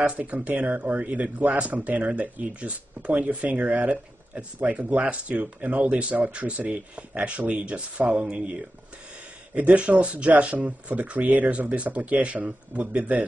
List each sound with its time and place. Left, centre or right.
0.0 s speech: right